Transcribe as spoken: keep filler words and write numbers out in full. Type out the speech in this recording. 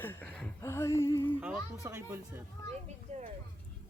Hawak po sa cable, sir.